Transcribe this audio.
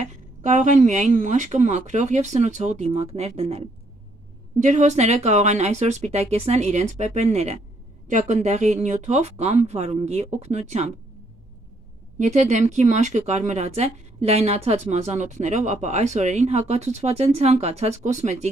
Կարող են միայն մաշկը մաքրող և սնուցող դիմակներ դնել։ Ջրհոսները կարող են այսօր սպիտակեցնել իրենց պեպենները ճակնդեղի նյութով կամ վարունգի օգնությամբ։ Եթե դեմքի մաշկը կարմրած է, լայնացած մազանոթներով, ապա այս օրերին հակացուցված են ցանկացած կոսմետիկ։